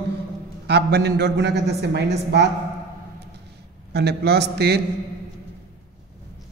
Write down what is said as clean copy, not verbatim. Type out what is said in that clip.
આ બંને ડોટ ગુણાકાર થશે -12 અને +13.